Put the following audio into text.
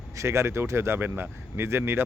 সে গাড়িতে উঠে যাবেন না। নিজের নিরাপত্তা।